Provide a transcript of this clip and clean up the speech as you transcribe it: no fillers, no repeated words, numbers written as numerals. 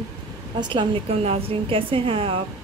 अस्सलाम वालेकुम नाज़रीन, कैसे हैं आप?